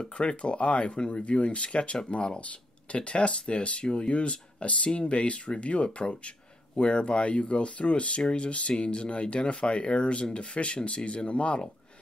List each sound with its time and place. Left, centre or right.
0.2 s speech: left
8.2 s speech: left
8.5 s speech: left